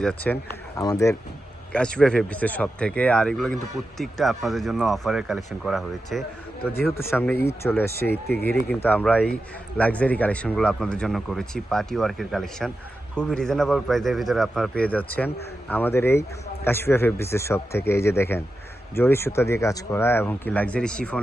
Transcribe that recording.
যাচ্ছেন আমাদের কাশফিয়া ফেব্রিক্সের শপ থেকে। আর এগুলো কিন্তু প্রত্যেকটা আপনাদের জন্য অফারের কালেকশন করা হয়েছে। তো যেহেতু সামনে ঈদ চলে আসছে, ঈদকে ঘিরে কিন্তু আমরা এই লাক্সারি কালেকশনগুলো আপনাদের জন্য করেছি। পার্টি ওয়ার্কের কালেকশন খুবই রিজনেবল প্রাইসের ভিতরে আপনারা পেয়ে যাচ্ছেন আমাদের এই কাশফিয়া ফেব্রিক্সের শপ থেকে। এই যে দেখেন, জরি সুতা দিয়ে কাজ করা এবং কি লাক্সারি শিফন।